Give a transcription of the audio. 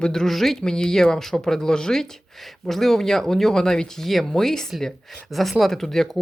Дружить, мені є вам що предложить. Можливо, у нього навіть є мысль заслати тут яку.